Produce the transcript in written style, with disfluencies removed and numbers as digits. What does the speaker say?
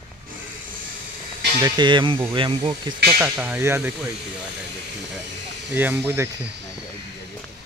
देखिए एम्बू, एम्बू किसको कहता है, यह देखिए ये एम्बू देखिए।